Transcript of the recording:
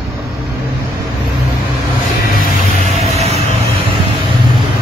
(no speech)